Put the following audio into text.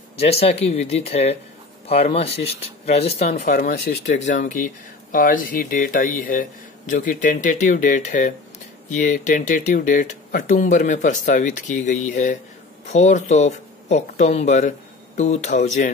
जैसा कि विदित है, pharmacist Rajasthan pharmacist exam की आज ही डेट आई है, जो कि टेंटेटिव डेट है। ये टेंटेटिव डेट अक्टूबर में प्रस्तावित की गई है, 4 अक्टूबर 2000।